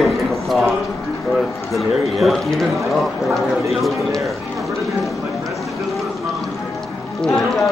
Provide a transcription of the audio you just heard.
Up top. But Zaneri, yeah. Quick even up right here. Ooh.